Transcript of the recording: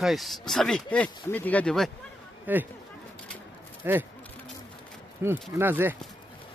Guys, sabi, hey, ami dikhai dibo, hey. Hey. Ena ase.